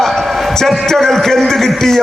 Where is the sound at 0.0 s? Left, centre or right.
Centre.